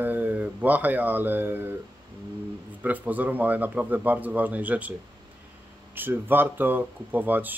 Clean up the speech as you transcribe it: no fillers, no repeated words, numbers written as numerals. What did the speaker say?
Błahej, ale wbrew pozorom, ale naprawdę bardzo ważnej rzeczy. Czy warto kupować